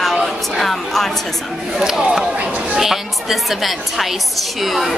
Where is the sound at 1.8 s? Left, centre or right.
Centre.